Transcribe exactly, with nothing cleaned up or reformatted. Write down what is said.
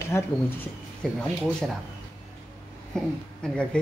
Hết luôn sừng ống của xe đạp. Anh cơ khí.